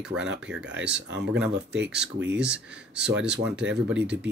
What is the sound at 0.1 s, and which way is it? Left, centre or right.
Speech, right.